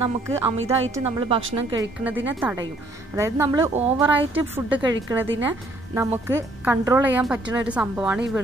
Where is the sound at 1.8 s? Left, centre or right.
Centre.